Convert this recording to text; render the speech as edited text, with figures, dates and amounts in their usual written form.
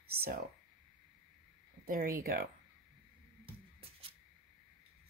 So there you go.